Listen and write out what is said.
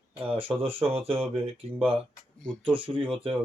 সদস্য হতে হবে কিংবা উত্তরসূরি হতে হবে।